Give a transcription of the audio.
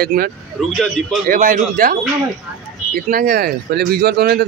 एक मिनट। रुक जा दीपक। ए भाई, रुक जा, इतना क्या है, पहले विजुअल तो नहीं।